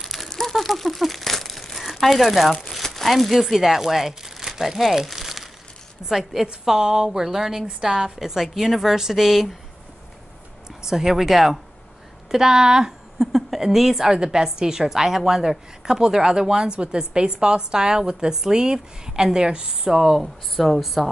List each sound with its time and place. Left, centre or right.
0.0 s a sound: centre
0.3 s crumpling: centre
2.5 s speech: centre
10.8 s speech: centre
12.3 s speech: centre
13.2 s a woman's voice: centre